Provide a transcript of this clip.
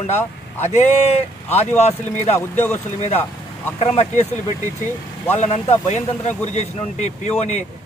అదే ఆదివాసుల మీద, ఉద్యోగస్తుల మీద అక్రమ కేసులు పెట్టించి వాళ్ళనంతా భయంతంత్రం గురి చేసినటువంటి పిఓని.